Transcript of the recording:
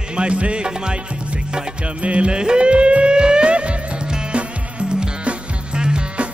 Sekmai, Sekmai Chameli.